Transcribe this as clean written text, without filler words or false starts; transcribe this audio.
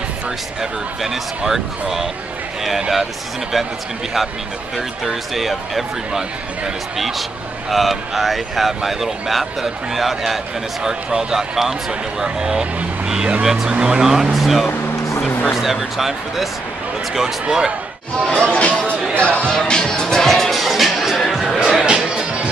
First ever Venice Art Crawl, and this is an event that's going to be happening the third Thursday of every month in Venice Beach. I have my little map that I printed out at veniceartcrawl.com, so I know where all the events are going on. So this is the first ever time for this. Let's go explore it.